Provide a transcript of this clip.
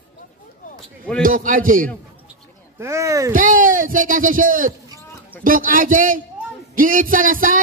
Doc RJ. 10 seconds to shoot. Doc RJ. Giit sa lasay.